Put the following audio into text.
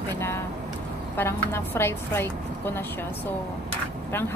Parang na-fry-fry ko na siya. So, parang